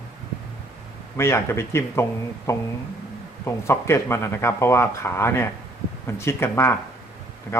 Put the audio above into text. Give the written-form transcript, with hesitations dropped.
ไม่อยากจะไปจิ้มตรงซ็อกเก็ตมันนะครับ เพราะว่าขาเนี่ย มันชิดกันมาก นะครับ